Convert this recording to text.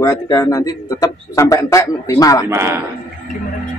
Dua, tiga, nanti tetap sampai entek lima lah. Lima.